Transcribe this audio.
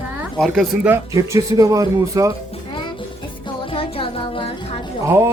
Arkasında kepçesi de var Musa. Eskavatör canavar kamyon.